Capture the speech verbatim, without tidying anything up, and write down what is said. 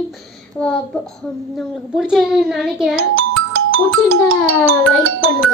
உங்களுக்கு பிடிச்சதுன்னு நினைக்கிறேன். பிடிச்சிருந்தா லைக் பண்ணுங்கள்.